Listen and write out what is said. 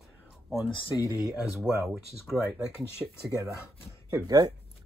on CD as well, which is great. They can ship together. Here we go.